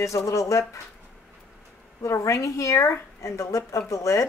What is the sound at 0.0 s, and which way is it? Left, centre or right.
Speech, left.